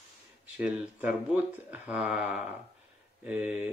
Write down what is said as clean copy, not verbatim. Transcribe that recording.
של תרבות.